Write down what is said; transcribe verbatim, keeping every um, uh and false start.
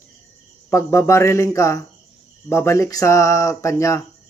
Pagbabariling ka, babalik sa kanya.